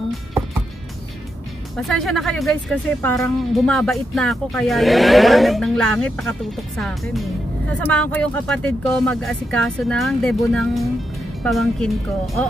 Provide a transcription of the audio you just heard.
Pasensya na kayo guys kasi parang bumabait na ako kaya yung liwanag ng langit nakatutok sa akin eh. Sasamahan ko yung kapatid ko mag-asikaso ng debo ng pamangkin ko.